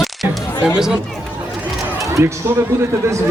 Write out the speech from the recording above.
Ми з вами. Якщо ви будете десь.